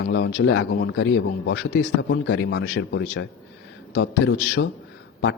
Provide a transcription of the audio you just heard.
বাংলা অঞ্চলে আগমনকারী এবং বসতি স্থাপনকারী মানুষের পরিচয়। তথ্যের উৎস।